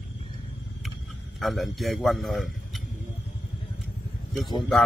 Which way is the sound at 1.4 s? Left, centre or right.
Centre.